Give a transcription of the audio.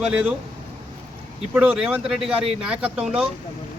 ఇవ్వలేదు. ఇప్పుడు రేవంత్ రెడ్డి గారి నాయకత్వంలో.